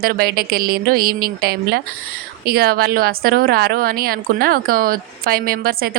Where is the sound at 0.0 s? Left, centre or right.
Right.